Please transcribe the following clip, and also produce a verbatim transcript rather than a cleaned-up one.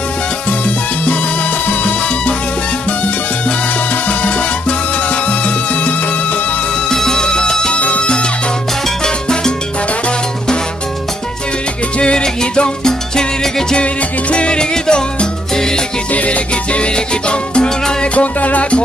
Chiviriqui, chiviriquitón, chiviriqui, chiviriqui, chiviriquitón. Chiviriqui, chiviriqui, chiviriquitón. No nadie contra la.